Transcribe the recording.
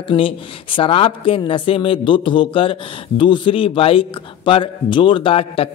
ने शराब के नशे में धुत होकर दूसरी बाइक पर जोरदार टक्कर।